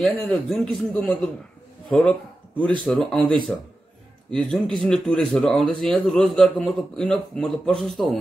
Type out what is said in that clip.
यहाँनिर जुन किसिमको मतलब फ्लो अफ टुरिस्टहरू आउँदैछ, यो जुन किसिमले टुरिस्टहरू आउँदैछ, यहाँ त रोजगार त मतलब इनफ, मतलब प्रशस्त।